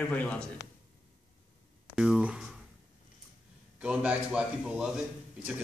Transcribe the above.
Everybody loves it. Going back to why people love it, we took a